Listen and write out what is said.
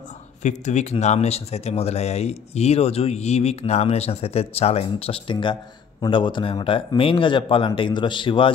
Fifth week nominations అయితే మొదలయ్యాయి. ఈరోజు ఈ వీక్ నామినేషన్స్ అయితే చాలా ఇంట్రెస్టింగ్గా ఉండబోతున్నాయి అన్నమాట. మెయిన్గా చెప్పాలంటే ఇందులో శివాజీ.